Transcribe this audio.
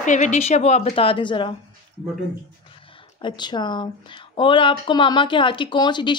Favourite dish है वो आप बता दें ज़रा। मटन। अच्छा, और आपको मामा के हाथ की कौन सी डिश?